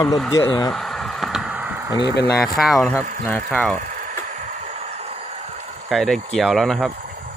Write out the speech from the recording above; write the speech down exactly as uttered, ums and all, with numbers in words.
รถเยอะอยู่นะครับ อันนี้เป็นนาข้าวนะครับ นาข้าว ใกล้ได้เกี่ยวแล้วนะครับ